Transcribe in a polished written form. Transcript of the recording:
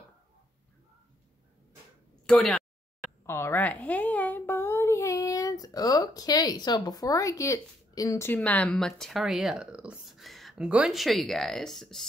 Go down. All right. Hey, Bonnie hands. Okay, so before I get into my materials, I'm going to show you guys.